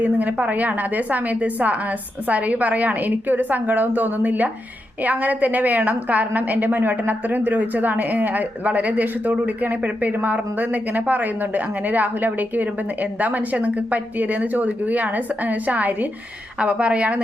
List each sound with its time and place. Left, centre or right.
0.0 s speech: right